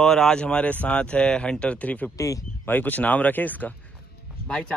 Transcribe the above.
और आज हमारे साथ है हंटर 350। भाई कुछ नाम रखे इसका? भाई।